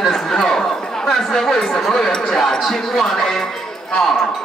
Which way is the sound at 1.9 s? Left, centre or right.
Centre.